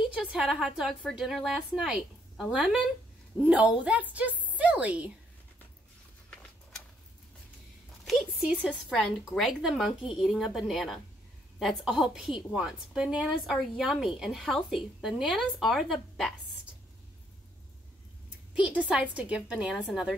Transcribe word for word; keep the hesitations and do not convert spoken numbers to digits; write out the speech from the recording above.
Pete just had a hot dog for dinner last night. A lemon? No, that's just silly. Pete sees his friend Greg the monkey eating a banana. That's all Pete wants. Bananas are yummy and healthy. Bananas are the best. Pete decides to give bananas another